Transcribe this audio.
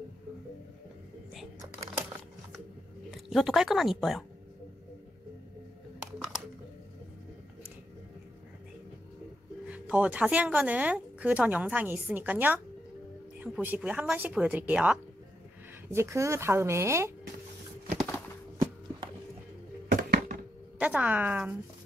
네. 이것도 깔끔하니 이뻐요. 더 자세한 거는 그 전 영상이 있으니까요. 한번 보시고요. 한 번씩 보여드릴게요. 이제 그 다음에 짜잔!